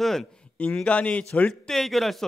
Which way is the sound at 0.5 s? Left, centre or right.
Left.